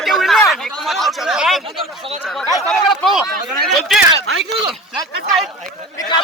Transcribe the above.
ते होईल ना. काय सभागृहात पाहू. कोणती? काय?